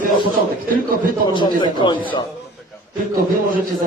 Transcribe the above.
Początek. Tylko wy to możecie Początek zakończyć. końca. Tylko wy możecie.